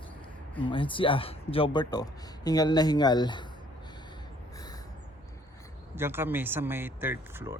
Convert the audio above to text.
Ayun si Jobert oh. Hingal na hingal. Diyan kami sa may third floor.